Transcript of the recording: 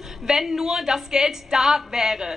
Wenn nur das Geld da wäre.